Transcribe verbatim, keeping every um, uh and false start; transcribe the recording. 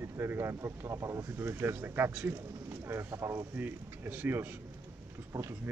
Η πτέρυγα επρόκειτο να παραδοθεί το δύο χιλιάδες δεκαέξι, ε, θα παραδοθεί αισίως τους πρώτους μήνες.